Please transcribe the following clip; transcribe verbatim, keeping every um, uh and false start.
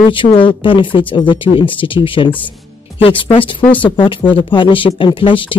Mutual benefits of the two institutions. He expressed full support for the partnership and pledged to